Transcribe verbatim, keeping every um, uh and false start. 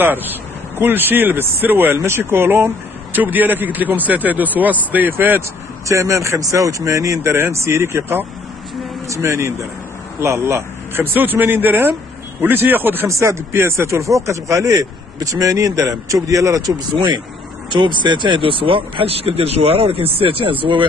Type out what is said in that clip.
Large، كلشي يلبس، السروال ماشي كولون. الثوب ديالها كي قلت لكم satin de soie، الصديفات، ثمن خمسة وثمانين درهم، série كيبقى ثمانين درهم. الله الله، خمسة وثمانين درهم، واللي تياخذ خمسة د البياسات والفوق كتبقى ليه ب ثمانين درهم. الثوب ديالها راه ثوب زوين، ثوب satin de soie بحال الشكل ديال الجوهرة، ولكن الساتان زويوي.